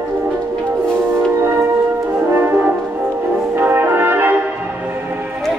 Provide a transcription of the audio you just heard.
(no speech)